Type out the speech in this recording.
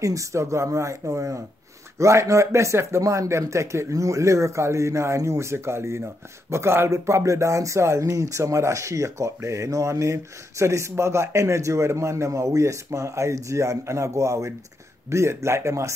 Instagram right now, you know. Right now, it best if the man dem take it lyrically, you know, and musically, you know. Because we probably dancehall need some other shake up there, you know what I mean? So this bag of energy weh the man dem a waste pon IG and a go out with be it like dem a